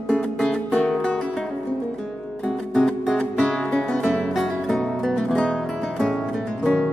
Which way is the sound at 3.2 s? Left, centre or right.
Centre.